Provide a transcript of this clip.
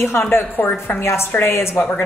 Honda Accord from yesterday is what we're going